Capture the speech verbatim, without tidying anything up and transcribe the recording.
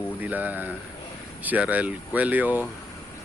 Nila C R L Coelho.